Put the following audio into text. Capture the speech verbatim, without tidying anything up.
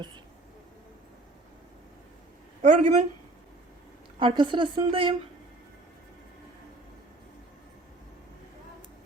Örgümün arka sırasındayım.